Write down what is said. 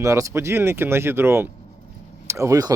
На розподільники, на гідровиход.